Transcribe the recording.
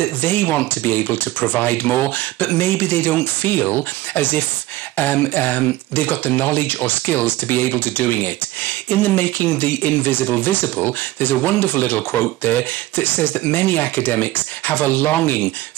That they want to be able to provide more, but maybe they don't feel as if they've got the knowledge or skills to be able to doing it. In the Making the Invisible Visible, there's a wonderful little quote there that says that many academics have a longing.